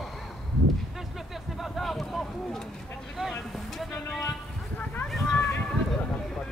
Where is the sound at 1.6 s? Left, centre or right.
Centre.